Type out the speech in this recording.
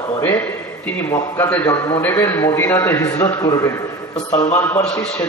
পরে তিনি মক্কাতে জন্ম নেবেন, মদিনাতে হিজরত করবেন। তো সালমান ফার্সি সে